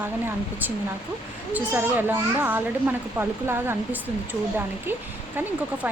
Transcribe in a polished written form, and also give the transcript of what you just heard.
బాగానే అనిపించింది నాకు. చూసారుగా ఎలా ఉందో, ఆల్రెడీ మనకు పలుకులాగా అనిపిస్తుంది చూడడానికి, కానీ ఇంకొక 5